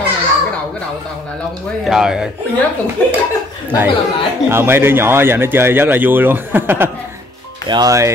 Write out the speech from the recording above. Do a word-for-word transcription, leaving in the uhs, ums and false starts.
Cái đầu cái đầu toàn là lông với. Trời ơi. Nhớt luôn. Này, à, mấy đứa nhỏ giờ nó chơi rất là vui luôn. Rồi.